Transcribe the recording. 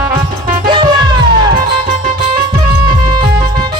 (no speech)